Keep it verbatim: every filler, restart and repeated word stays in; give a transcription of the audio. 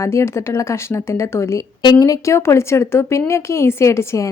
ആദ്യം എടുത്തിട്ടുള്ള കഷ്ണത്തിന്റെ തൊലി എങ്ങനെയൊക്കെയോ പൊളിച്ചെടുത്തു. പിന്നെയൊക്കെ ഈസി ആയിട്ട് ചെയ്യാൻ.